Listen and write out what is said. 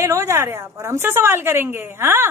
हो जा रहे हैं आप और हमसे सवाल करेंगे। हाँ।